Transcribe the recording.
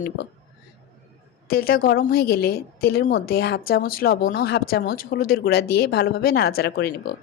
নিব। তেলটা গরম হয়ে গেলে তেলের মধ্যে হাফ চামচ লবণ ও হাফ চামচ হলুদের গুঁড়া দিয়ে ভালোভাবে নাড়াচাড়া করে নিব।